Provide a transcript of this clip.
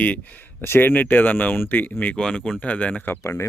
Shade net ఏదన్నా ఉంటే మీకు అనుకుంటే అదైనా కప్పండి.